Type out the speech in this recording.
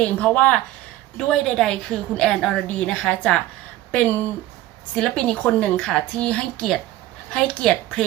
ง เพราะว่าด้วยใด ๆ คือคุณแอนอรดีนะคะ จะเป็นศิลปินอีกคนหนึ่งค่ะที่ให้เกียรติเพล